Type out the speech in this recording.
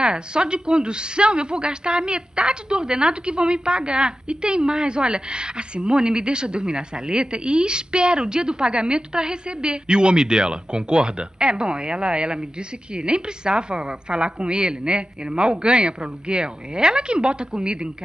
Só de condução eu vou gastar a metade do ordenado que vão me pagar. E tem mais, olha, a Simone me deixa dormir na saleta e espera o dia do pagamento para receber. E o homem dela, concorda? É, bom, ela me disse que nem precisava falar com ele, né? Ele mal ganha para aluguel. É ela quem bota comida em casa.